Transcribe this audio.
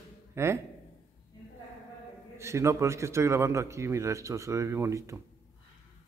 ¿Eh? Sí, no, pero es que estoy grabando aquí, mira, esto se ve bien bonito.